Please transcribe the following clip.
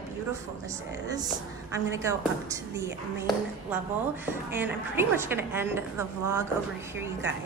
Beautiful this is. I'm gonna go up to the main level and I'm pretty much gonna end the vlog over here, you guys.